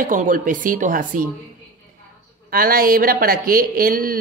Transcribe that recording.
Con golpecitos así a la hebra para que el